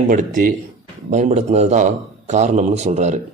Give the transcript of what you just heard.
பயன்படுத்தினது தான் காரணம்னு சொல்கிறாரு.